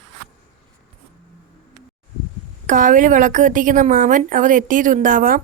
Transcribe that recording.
കാവിൽ വിളക്ക് കത്തിക്കുന്ന മാമൻ അവർ എത്തിയിട്ടുണ്ടാവാം.